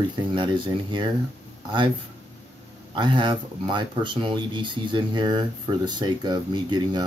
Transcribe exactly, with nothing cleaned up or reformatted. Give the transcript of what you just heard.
Everything that is in here. I've I have my personal E D Cs in here for the sake of me getting up.